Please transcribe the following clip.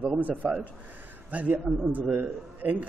Warum ist er falsch? Weil wir an unsere Enkel